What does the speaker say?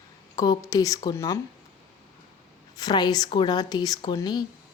Coke తీసుకున్నాం. Fries కూడా తీసుకొని.